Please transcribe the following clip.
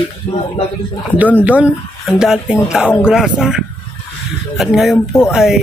Dondon, ang dating taong grasa. At ngayon po ay